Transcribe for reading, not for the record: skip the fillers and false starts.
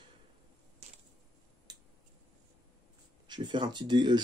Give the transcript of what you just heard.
Je vais faire un petit.